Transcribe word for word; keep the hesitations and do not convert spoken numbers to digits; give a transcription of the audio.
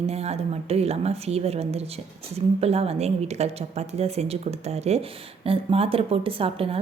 அது மட்டும் இல்லாமல் ஃபீவர் வந்துருச்சு. சிம்பிளாக வந்து எங்கள் வீட்டுக்காரர் சப்பாத்தி தான் செஞ்சு கொடுத்தாரு. மாத்திரை போட்டு சாப்பிட்டனால.